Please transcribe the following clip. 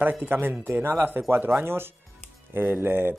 prácticamente nada, hace 4 años, el